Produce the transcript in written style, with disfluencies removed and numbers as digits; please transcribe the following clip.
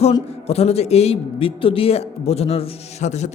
এখন কথা হলো যে এই বৃত্ত দিয়ে বোঝানোর সাথে সাথে।